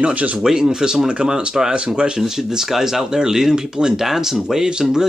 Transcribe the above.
You're not just waiting for someone to come out and start asking questions. This guy's out there leading people in dance and waves and really